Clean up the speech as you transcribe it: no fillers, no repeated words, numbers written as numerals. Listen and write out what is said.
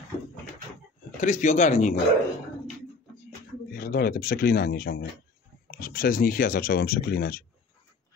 Crispy, ogarnij go. Pierdolę, to przeklinanie ciągle. Przez nich ja zacząłem przeklinać.